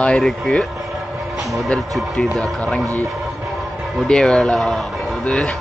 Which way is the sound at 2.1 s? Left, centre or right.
Centre.